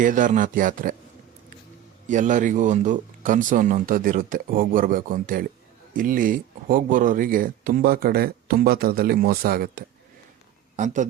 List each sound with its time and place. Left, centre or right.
0.0 s speech: right
2.0 s speech: right